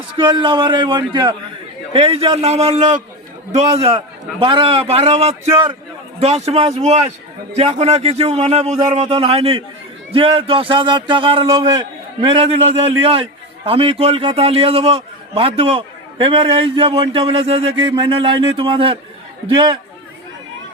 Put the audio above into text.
করলো আমার এই বোনটা। এই যে আমার লোক 12 বছর 10 মাস বয়স, যে কোনো কিছু মানে বোঝার মতন হয়নি, যে 10,000 টাকার লোভে মেরে দিল যে লিয়াই আমি কলকাতা নিয়ে দেবো, ভাত দেবো। এবার এই যে বোনটা বলেছে যে কি মেনে লাইনি তোমাদের যে।